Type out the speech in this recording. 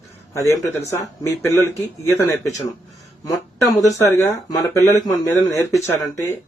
అదేమిటో తెలుసా? మీ పిల్లలకి ఈత నేర్పించడం. మొట్టమొదటిసారిగా మన పిల్లలకి మనం ఏదైనా నేర్పించాలంటే